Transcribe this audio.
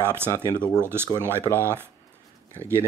It's not the end of the world. Just go ahead and wipe it off. Kind of get